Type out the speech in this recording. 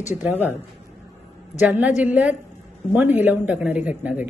चित्रा वाघ. जालना जिल्ह्यात मन हेलावून टाकणारी घटना घडली.